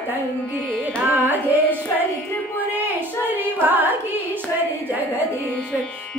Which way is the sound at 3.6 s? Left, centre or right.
Right.